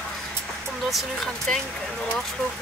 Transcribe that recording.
Omdat ze nu gaan tanken. Normaal gesproken.